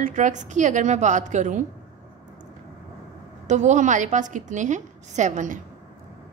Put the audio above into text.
Trucks की अगर मैं बात करूं तो वो हमारे पास कितने हैं? 7 है।